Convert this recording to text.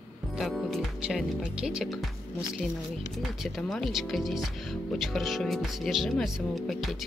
Так выглядит чайный пакетик муслиновый. Видите, это марлечка. Здесь очень хорошо видно содержимое самого пакетика.